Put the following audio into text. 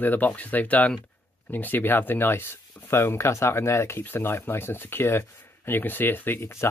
The other boxes they've done, and you can see we have the nice foam cutout in there that keeps the knife nice and secure, and you can see it's the exact